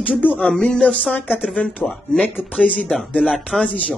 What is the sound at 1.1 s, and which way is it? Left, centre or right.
Speech, left.